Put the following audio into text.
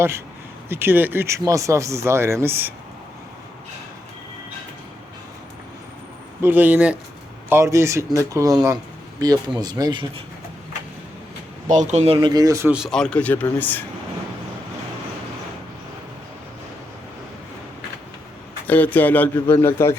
2 ve 3 masrafsız dairemiz. Burada yine ardiye şeklinde kullanılan bir yapımız mevcut. Balkonlarını görüyorsunuz, arka cephemiz. Evet değerli Alp Yapı Emlak.